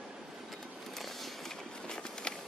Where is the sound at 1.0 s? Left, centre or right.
Centre.